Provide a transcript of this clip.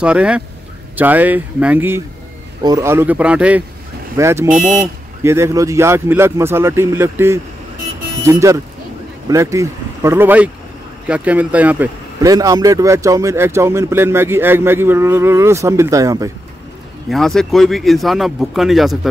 सारे हैं, चाय, मैगी और आलू के पराठे, वेज मोमो, ये देख लो जी, yak milk, masala tea, milk tea, ginger black tea. पढ़ लो भाई क्या क्या मिलता है यहाँ पे। Plain omelette, veg chowmein, egg chowmein, plain Maggi, egg Maggi, सब मिलता है यहाँ पे। यहाँ से कोई भी इंसान ना भूखा नहीं जा सकता।